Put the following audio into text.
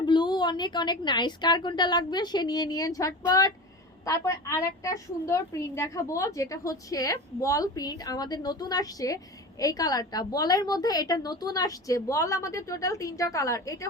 Blue অনেক অনেক nice. কার কোনটা লাগবে সে নিয়ে নিয়েন ঝটপট। তারপর আর একটা সুন্দর প্রিন্ট দেখাবো, যেটা হচ্ছে বল প্রিন্ট, আমাদের নতুন আসছে এই কালারটা। বলের মধ্যে এটা নতুন আসছে। বল আমাদের টোটাল তিনটা কালার। এটা।